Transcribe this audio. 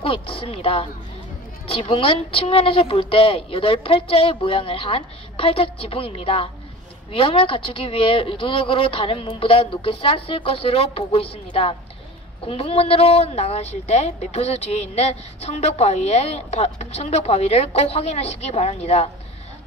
있습니다. 지붕은 측면에서 볼 때 8팔자의 모양을 한 팔짝 지붕입니다. 위험을 갖추기 위해 의도적으로 다른 문보다 높게 쌓았을 것으로 보고 있습니다. 공북문으로 나가실 때 매표소 뒤에 있는 성벽 바위를 꼭 확인하시기 바랍니다.